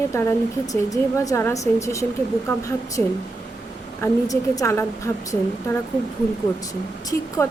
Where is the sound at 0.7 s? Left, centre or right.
Centre.